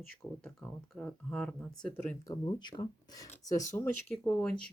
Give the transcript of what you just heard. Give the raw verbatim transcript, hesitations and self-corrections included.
Така от гарна цитрин каблучка. Це сумочки, кулончики.